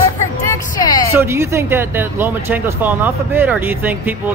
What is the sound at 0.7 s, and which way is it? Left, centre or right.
Speech, centre.